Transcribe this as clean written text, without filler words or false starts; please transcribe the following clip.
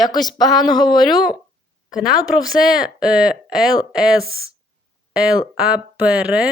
Якось погано говорю. Канал про все L S L A P R.